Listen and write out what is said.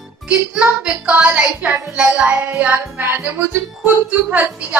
कितना बेकार eye shadow लगाया है यार मैंने, मुझे खुद हंसी।